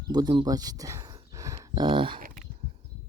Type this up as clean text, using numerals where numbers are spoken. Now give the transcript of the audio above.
Будемо бачити.